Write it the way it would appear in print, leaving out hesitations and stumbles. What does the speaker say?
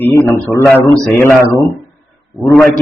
நம் சொல்லாகவும் செயலாகவும் உருவாக்கி.